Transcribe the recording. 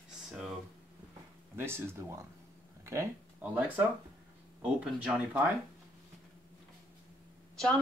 So this is the one. Okay, Alexa, open JohnnyPi.